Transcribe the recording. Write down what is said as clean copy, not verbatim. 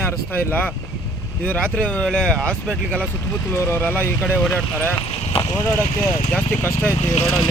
ಹರಿಸ್ತಾ ಇಲ್ಲ. ಇದು ರಾತ್ರಿ ವೇಳೆ ಹಾಸ್ಪಿಟ್ಲಿಗೆಲ್ಲ ಸುತ್ತಮುತ್ತಲೂರವರೆಲ್ಲ ಈ ಕಡೆ ಓಡಾಡ್ತಾರೆ. ಓಡಾಡೋಕ್ಕೆ ಜಾಸ್ತಿ ಕಷ್ಟ ಐತಿ ಈ ರೋಡಲ್ಲಿ.